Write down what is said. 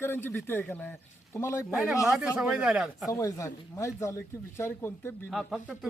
शेतकऱ्यांची भीती आहे का नाही तुम्हाला? नाही, मला ती सवय झाली आता. सवय झाली, माहीत झालं की विषारी कोणते बी हा, फक्त.